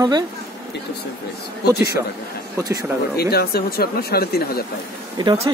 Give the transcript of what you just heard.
হবে? এটা same price 2500 টাকা। 2500 টাকা। এটা আছে হচ্ছে আপনার 3500 টাকা। এটা হচ্ছে।